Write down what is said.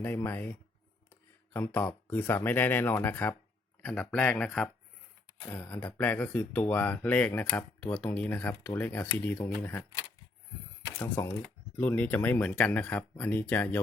ได้ไหม คำตอบคือสลับไม่ได้แน่นอนนะครับ อันดับแรกนะครับ อันดับแรกก็คือตัวเลขนะครับ ตัวตรงนี้นะครับ ตัวเลข LCD ตรงนี้นะฮะ ทั้งสองรุ่นนี้จะไม่เหมือนกันนะครับ อันนี้จะ